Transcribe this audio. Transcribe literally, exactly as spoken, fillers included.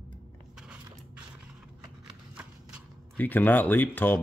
He cannot leap tall.